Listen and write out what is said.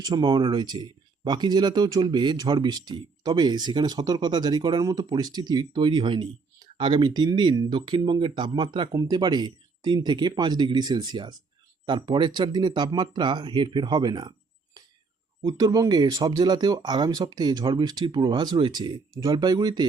সম্ভাবনা রয়েছে। বাকি জেলাতেও চলবে ঝড় বৃষ্টি, তবে সেখানে সতর্কতা জারি করার মতো পরিস্থিতি তৈরি হয়নি। আগামী 3 দিন দক্ষিণবঙ্গের তাপমাত্রা কমতে পারে 3 থেকে 5 ডিগ্রি সেলসিয়াস। তার পরের 4 দিনে তাপমাত্রা হেরফের হবে না। উত্তরবঙ্গের সব জেলাতেও আগামী সপ্তাহে ঝড় বৃষ্টির পূর্বাভাস রয়েছে। জলপাইগুড়িতে।